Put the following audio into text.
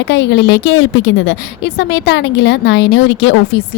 കൈകളിലേക്ക് ഏൽപ്പിക്കുന്നത്. ഈ സമയത്താണെങ്കിൽ നയനെ ഒരിക്കൽ ഓഫീസിൽ